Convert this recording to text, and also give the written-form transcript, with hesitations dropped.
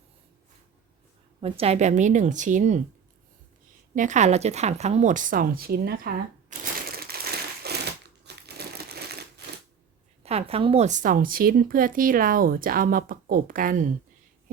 หัวใจแบบนี้1ชิ้น เนี่ยค่ะเราจะถักทั้งหมด2ชิ้นนะคะ ถักทั้งหมด2ชิ้นเพื่อที่เราจะเอามาประกบกัน